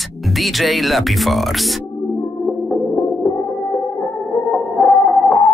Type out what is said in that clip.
DJ Lapiforce.